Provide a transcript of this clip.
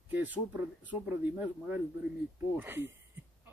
Che sopra di me, magari per i miei posti.